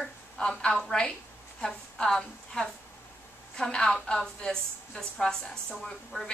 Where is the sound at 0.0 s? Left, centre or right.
Centre.